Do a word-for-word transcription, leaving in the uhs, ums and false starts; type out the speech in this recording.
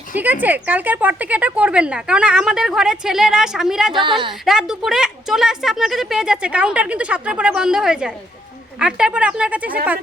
ঠিক আছে, কালকের পর থেকে এটা করবেন না, কারণ আমাদের ঘরে ছেলেরা স্বামীরা যখন রাত দুপুরে চলে আসছে আপনার কাছে পেয়ে যাচ্ছে, কাউন্টার কিন্তু সাতটার পরে বন্ধ হয়ে যায়, আটটার পরে আপনার কাছে এসে পাচ্ছে।